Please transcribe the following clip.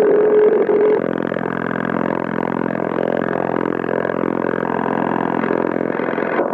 (no speech)